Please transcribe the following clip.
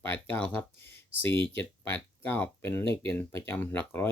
8 9 ครับ 4 7 8 9 เป็นเลขเด่นประจำหลักร้อย